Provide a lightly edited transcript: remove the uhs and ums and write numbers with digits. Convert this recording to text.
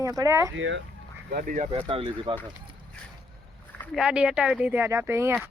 અહીંયા પડ્યા. ગાડી આપણે હટાવી લીધી પાછળ. ગાડી હટાવી લીધી આજ આપે અહીંયા.